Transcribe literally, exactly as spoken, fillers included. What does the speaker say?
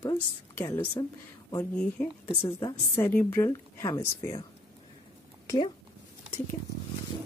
Callosum, और ये है, this is the cerebral hemisphere. Clear? ठीक है।